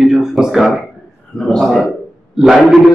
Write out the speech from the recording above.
नमस्कार। नमस्ते। Lion leader.